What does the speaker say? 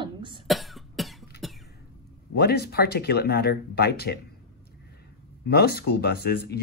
What is Particulate Matter by Tim? Most school buses